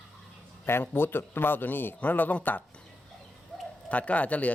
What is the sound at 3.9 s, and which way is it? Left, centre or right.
Speech, left.